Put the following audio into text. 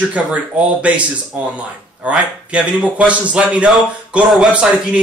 You're covering all bases online. All right? If you have any more questions, let me know. Go to our website if you need.